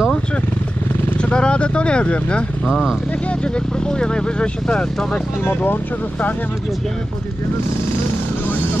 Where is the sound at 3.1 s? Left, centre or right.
Left.